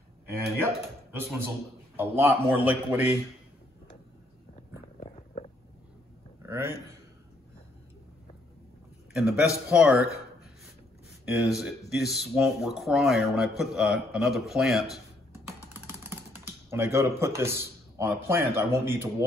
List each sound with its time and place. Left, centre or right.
1.1 s speech: centre
5.1 s stomach rumble: left
6.4 s a sound: centre
9.1 s speech: centre
15.7 s typing: centre
17.9 s speech: centre